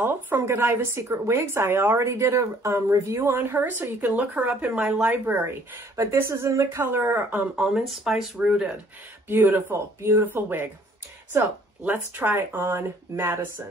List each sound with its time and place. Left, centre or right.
0.0 s a woman's voice: right
5.1 s a woman's voice: right
7.5 s speech: centre
9.3 s speech: right
11.8 s speech: right